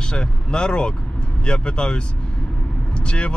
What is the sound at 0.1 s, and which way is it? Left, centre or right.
Speech, left.